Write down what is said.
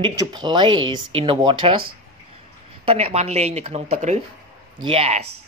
Did you play in the waters? តើអ្នកបានលេងនៅក្នុងទឹកឬ? Yes.